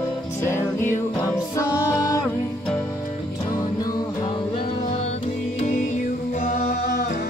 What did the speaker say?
Tell you I'm sorry. You don't know how lovely you are.